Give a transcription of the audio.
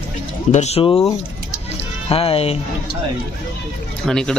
दर्शू, हाय. आणि इकडं.